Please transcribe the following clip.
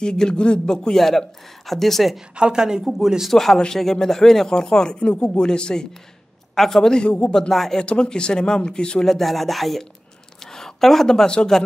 Iyo Galguduudba ku yaala. Haddiise halkan ay ku guuleysato, waxaa la sheegay madaxweyne Qoorqoor inuu ku guuleystay caqabadihii ugu badnaa ee 10kii sane maamulkiisu la daalaadhaxaya. Qaybaha dambe aan soo gaarna.